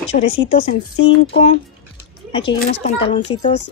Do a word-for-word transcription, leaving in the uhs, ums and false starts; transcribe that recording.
Chorecitos en cinco. Aquí hay unos pantaloncitos.